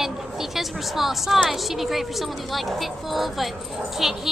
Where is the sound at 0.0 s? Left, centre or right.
Centre.